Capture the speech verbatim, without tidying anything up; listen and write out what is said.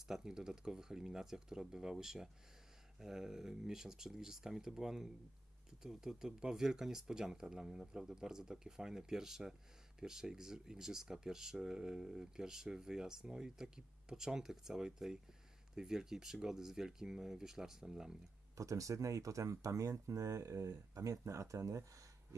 Ostatnich dodatkowych eliminacjach, które odbywały się miesiąc przed igrzyskami, to była, to, to, to była wielka niespodzianka dla mnie, naprawdę bardzo takie fajne pierwsze, pierwsze igrzyska, pierwszy, pierwszy wyjazd, no i taki początek całej tej, tej wielkiej przygody z wielkim wioślarstwem dla mnie. Potem Sydney i potem pamiętny, pamiętne Ateny.